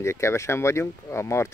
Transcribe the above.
Ugye kevesen vagyunk, a Marci.